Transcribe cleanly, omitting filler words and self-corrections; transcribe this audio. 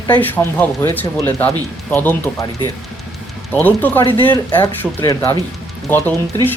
সম্ভব হয়েছে বলে দাবি তদন্তকারীদের। তদন্তকারীদের এক সূত্রের দাবি, গত 29